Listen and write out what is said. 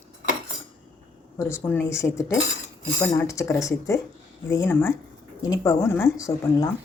ஒரு ஸ்பூன் நெய் சேர்த்துட்டு இப்போ நாட்டு சக்கரை சேர்த்து இதையும் நம்ம இனிப்பாகவும் நம்ம சர்வ் பண்ணலாம்.